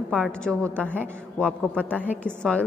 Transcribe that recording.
Part जो होता है वो आपको पता है कि सॉइल।